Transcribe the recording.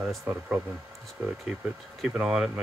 That's not a problem. Just got to keep an eye on it and make